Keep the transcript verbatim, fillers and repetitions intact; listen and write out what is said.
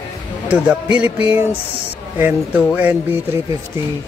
To the Philippines and to N B three fifty.